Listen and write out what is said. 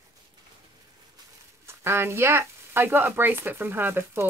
And yeah, I got a bracelet from her before.